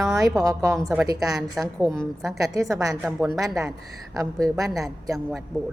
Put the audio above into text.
น้อยผอ.กองสวัสดิการสังคม สังกัดเทศบาลตำบลบ้านด่านอำเภอบ้านด่านจังหวัดบุ